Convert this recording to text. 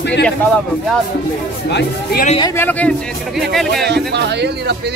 Ya estaba bromeando, hombre. Y yo le dije, mira lo que aquel, que él ir a pedir.